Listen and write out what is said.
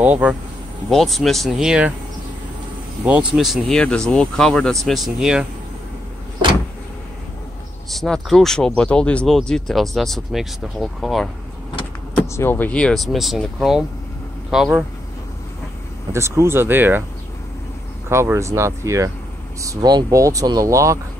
Over. Bolts missing here. Bolts missing here. There's a little cover that's missing here. It's not crucial, but all these little details, that's what makes the whole car. See over here, it's missing the chrome cover. The screws are there. Cover is not here. It's wrong bolts on the lock.